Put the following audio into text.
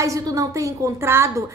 E tu não tem encontrado.